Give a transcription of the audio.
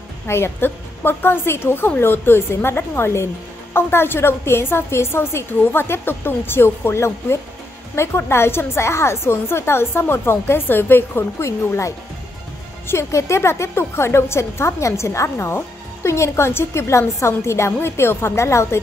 Ngay lập tức, một con dị thú khổng lồ từ dưới mặt đất ngoi lên. Ông ta chủ động tiến ra phía sau dị thú và tiếp tục tung chiêu Khốn Long Quyết. Mấy cột đá chậm rãi hạ xuống rồi tạo ra một vòng kết giới vây Khốn Quỷ Ngưu lại. Chuyện kế tiếp là tiếp tục khởi động trận pháp nhằm trấn áp nó. Tuy nhiên còn chưa kịp làm xong thì đám người Tiểu Phàm đã lao tới.